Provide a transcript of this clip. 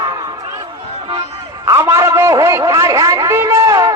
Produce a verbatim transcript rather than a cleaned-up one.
আমার বহু খাড়ান দিল।